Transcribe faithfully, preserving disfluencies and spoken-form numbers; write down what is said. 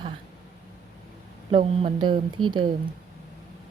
ค่ะ ลงเหมือนเดิมที่เดิม